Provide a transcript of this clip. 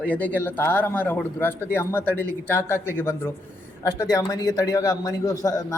ಎದೆಗೆಲ್ಲ ತಾರಮಾರ ಹೊಡೆದ್ರು. ಅಷ್ಟೊತ್ತಿಗೆ ಅಮ್ಮ ತಡಿಲಿಕ್ಕೆ ಚಾಕ್ ಹಾಕ್ಲಿಕ್ಕೆ ಬಂದರು. ಅಷ್ಟೊತ್ತಿಗೆ ಅಮ್ಮನಿಗೆ ತಡೆಯುವಾಗ ಅಮ್ಮನಿಗೂ ಸಹ.